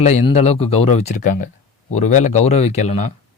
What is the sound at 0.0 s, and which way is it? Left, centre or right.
Speech, centre.